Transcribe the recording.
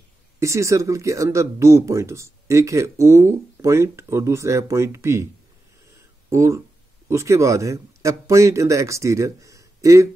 इसी सर्कल के अंदर दो पॉइंट्स, एक है ओ पॉइंट और दूसरा है पॉइंट P। और उसके बाद है a point in the exterior, एक।